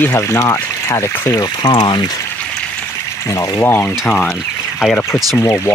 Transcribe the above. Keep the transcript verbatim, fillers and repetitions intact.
We have not had a clear pond in a long time. I gotta put some more water.